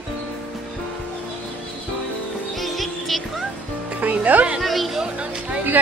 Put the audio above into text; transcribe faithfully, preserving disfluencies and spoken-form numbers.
Is it tickle? Kind of. Mommy. You guys.